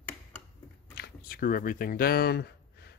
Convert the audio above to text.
Screw everything down.